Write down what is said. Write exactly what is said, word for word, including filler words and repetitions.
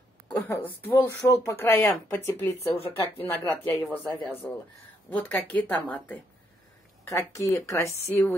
Ствол шел по краям, по теплице уже, как виноград я его завязывала. Вот какие томаты. Какие красивые.